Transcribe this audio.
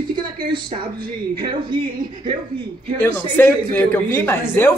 Fica naquele estado de eu vi, hein? Eu vi. Eu não sei o que eu vi, mas eu